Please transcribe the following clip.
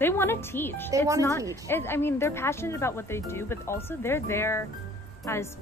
They want to teach. They want to teach. I mean, they're passionate about what they do, but also they're there as